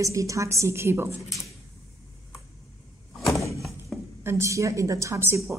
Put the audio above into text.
USB Type-C cable. And here is the Type-C port.